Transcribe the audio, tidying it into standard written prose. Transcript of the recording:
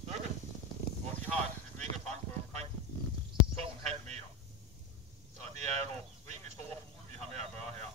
Stykke, og de har et vingefang på omkring 2,5 meter. Så det er jo nogle rimelig store fugle, vi har med at gøre her.